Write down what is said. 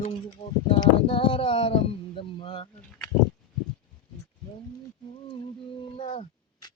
Lungkot na nararamdaman. Hindi na.